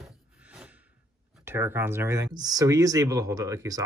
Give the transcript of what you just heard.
Terrorcons and everything. So he is able to hold it like you saw.